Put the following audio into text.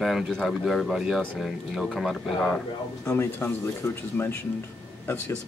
Just how we do everybody else, and come out to play hard. How many times have the coaches mentioned FCS?